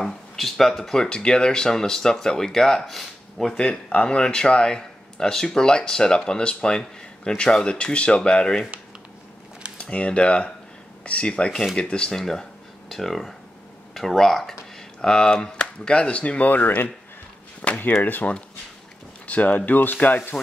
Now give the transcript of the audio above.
I'm just about to put together some of the stuff that we got with it. I'm going to try a super light setup on this plane. I'm going to try with a 2-cell battery and see if I can't get this thing to rock. We got this new motor in right here, this one. It's a Dualsky